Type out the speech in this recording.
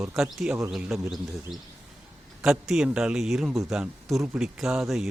ஒரு கத்தி அவர்களிடம் இருந்தது. கத்தி என்றாலே இரும்பு தான், துருப்பிடிக்காத.